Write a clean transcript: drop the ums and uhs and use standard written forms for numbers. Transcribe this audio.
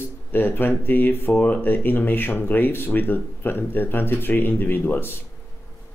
24 inhumation graves with 23 individuals.